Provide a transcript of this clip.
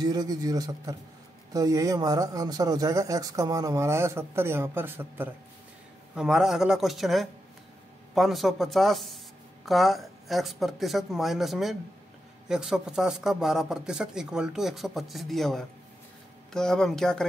0 की 0 70। तो यही हमारा आंसर हो जाएगा। एक्स का मान हमारा है 70, यहाँ पर 70 है। हमारा अगला क्वेश्चन है 550 का एक्स प्रतिशत माइनस में 150 का 12% इक्वल टू 125 दिया हुआ है। तो अब हम क्या करें।